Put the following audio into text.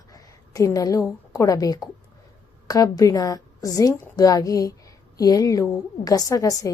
ತಿನ್ನಲು ಕೊಡಬೇಕು. ಕಬ್ಬಿಣ, ಜಿಂಕ್ಗಾಗಿ ಎಳ್ಳು, ಗಸಗಸೆ.